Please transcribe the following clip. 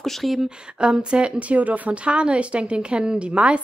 Geschrieben, zählten Theodor Fontane, ich denke, den kennen die meisten.